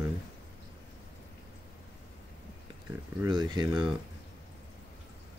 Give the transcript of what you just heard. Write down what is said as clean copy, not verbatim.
It really came out.